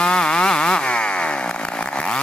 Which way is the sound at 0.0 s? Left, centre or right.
Centre.